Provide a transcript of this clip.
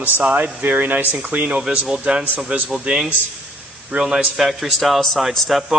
The side, very nice and clean, no visible dents, no visible dings. Real nice factory style side step bar.